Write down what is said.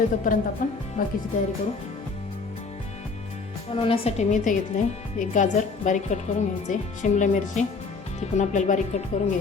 तोपर्यंत आपण बाकीची तयारी करू. बनवण्यासाठी मी इथे घेतलं आहे एक गाजर बारीक कट करून घ्यायचे, शिमला मिरची ती पण आपल्याला बारीक कट करून घ्यायची.